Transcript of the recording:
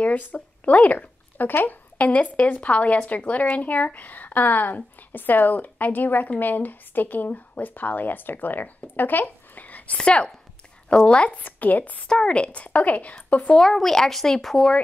Years later, okay? And this is polyester glitter in here. So I do recommend sticking with polyester glitter, okay? So let's get started. Okay, before we actually pour